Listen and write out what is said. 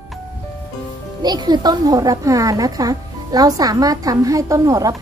นี่คือต้นโหระพานะคะ เราสามารถทำให้ต้นโหระ